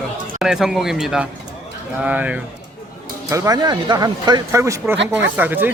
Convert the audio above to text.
네, 성공입니다. 아유, 절반이 아니다. 한 8, 90% 성공했다, 그지?